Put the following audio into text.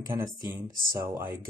Kind of theme, so I